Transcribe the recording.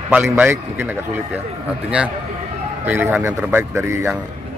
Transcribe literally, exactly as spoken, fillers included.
Paling baik mungkin agak sulit ya, artinya pilihan yang terbaik dari yang